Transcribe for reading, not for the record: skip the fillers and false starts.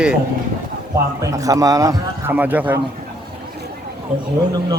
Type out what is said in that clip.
Aqkaq ma nar, aqkaq ma jawr khaer ma. โอ้โห น้